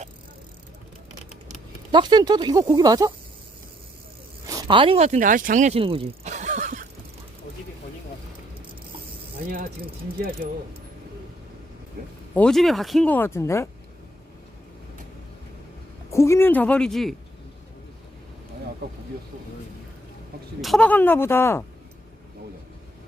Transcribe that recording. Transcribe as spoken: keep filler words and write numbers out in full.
낚센터도 이거 고기 맞아? 아닌 것 같은데 아저씨 장난치는 거지? 어집이 걸린 것 같아. 아니야, 지금 진지하셔. 어집에 박힌 것 같은데? 고기면 자발이지. 아니, 아까 고기였어. 확실히. 처박았나 보다. 나오자.